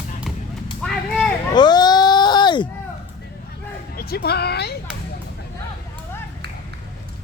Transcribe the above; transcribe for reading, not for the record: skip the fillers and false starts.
โอ้ย ไอชิบหาย